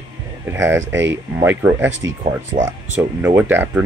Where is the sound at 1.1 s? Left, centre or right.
Centre.